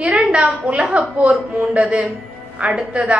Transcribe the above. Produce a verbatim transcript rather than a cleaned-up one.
இரண்டாம் உலகப் போர் மூண்டது. அடுத்ததாக.